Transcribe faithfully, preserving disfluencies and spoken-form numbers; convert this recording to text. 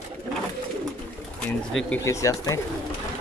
Więc zwykłych jest jasnych.